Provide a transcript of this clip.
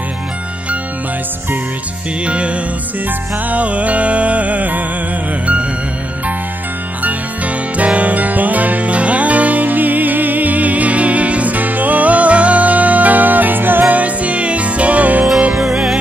My spirit feels His power. I fall down upon my knees. Oh, His mercy is so.